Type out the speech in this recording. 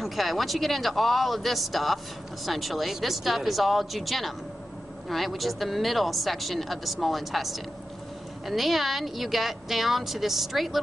Okay, once you get into all of this stuff, essentially, this stuff is all jejunum, all right, which is the middle section of the small intestine. And then you get down to this straight little